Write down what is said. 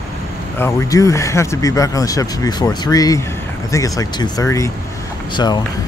We do have to be back on the ships before 3. I think it's like 2:30. So.